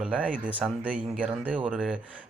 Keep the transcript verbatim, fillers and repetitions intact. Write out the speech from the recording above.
இது சந்து. இங்கேருந்து ஒரு.